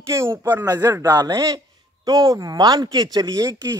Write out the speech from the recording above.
के ऊपर नजर डालें तो मान के चलिए कि।